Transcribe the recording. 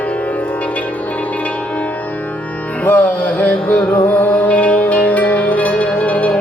Waheguru.